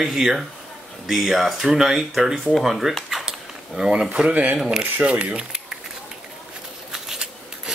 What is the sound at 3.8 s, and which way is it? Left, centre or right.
Speech, centre.